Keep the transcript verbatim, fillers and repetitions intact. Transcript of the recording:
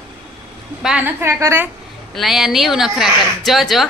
બા નખરા કરે એટલે અહીંયા નીવ નખરા કરે. જો જો.